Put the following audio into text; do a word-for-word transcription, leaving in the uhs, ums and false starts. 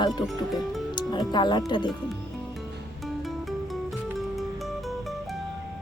টুকটুকে। আর কালারটা দেখুন।